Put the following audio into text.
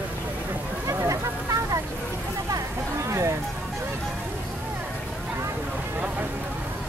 看不到的，你自己看得到。远。